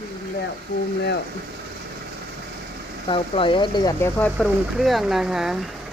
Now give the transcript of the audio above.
ฟูมแล้วฟูมแล้ว เราปล่อยให้เดือดเดี๋ยวค่อยปรุงเครื่องนะคะ